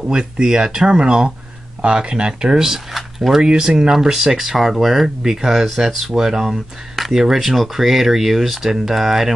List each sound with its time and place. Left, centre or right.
0.0 s speech: centre
3.0 s a sound: centre
3.4 s speech: centre